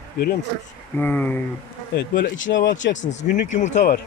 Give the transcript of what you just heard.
Görüyor musunuz? Evet, böyle içine bakacaksınız. Günlük yumurta var.